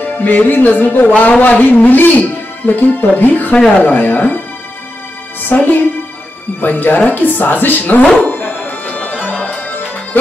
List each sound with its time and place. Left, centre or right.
0.0 s speech: left
5.4 s speech: left
8.2 s music: left